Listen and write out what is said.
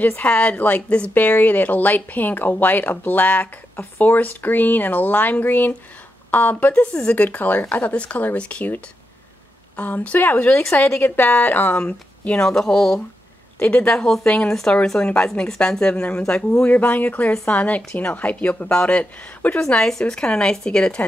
Just had like this berry, they had a light pink, a white, a black, a forest green, and a lime green. But this is a good color. I thought this color was cute. So yeah, I was really excited to get that. You know, they did that whole thing in the store when somebody buys something expensive and everyone's like, ooh, you're buying a Clarisonic, to, you know, hype you up about it, which was nice. It was kind of nice to get